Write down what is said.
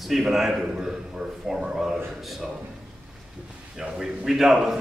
Steve and I do, we're former auditors, so, you know, we dealt with